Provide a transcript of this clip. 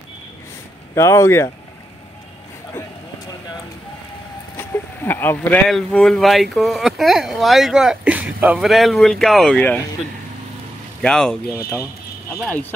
क्या हो गया? अप्रैल फूल भाई को अप्रैल फूल क्या हो गया? क्या हो गया बताओ? अबे ऐसा।